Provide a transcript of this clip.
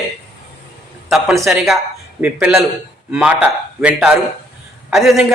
తప్పనిసరిగా మీ పిల్లలు మాట వింటారు. అదేవిధంగా.